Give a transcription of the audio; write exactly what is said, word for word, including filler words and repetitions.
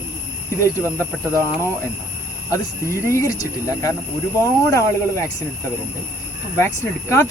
ഇതായിട്ട് ബന്ധപ്പെട്ടതാണോ എന്ന് അത് സ്ഥിരീകരിച്ചിട്ടില്ല. കാരണം ഒരുപാട് ആളുകൾ വാക്സിൻ എടുത്തവരുണ്ട്. വാക്സിൻ എടുക്കാത്ത.